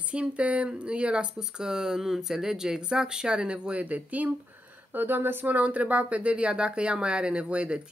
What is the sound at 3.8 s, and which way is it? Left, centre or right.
Speech, right.